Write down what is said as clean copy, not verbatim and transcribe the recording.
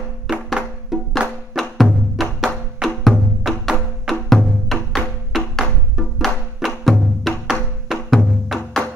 (no speech)